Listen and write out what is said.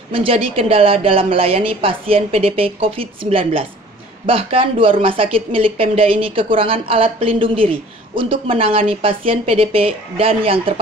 Menjadi kendala dalam melayani pasien PDP COVID-19. Bahkan dua rumah sakit milik Pemda ini kekurangan alat pelindung diri untuk menangani pasien PDP dan yang terpapar.